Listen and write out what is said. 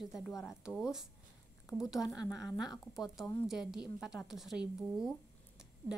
200.000. Kebutuhan anak-anak aku potong jadi 400.000.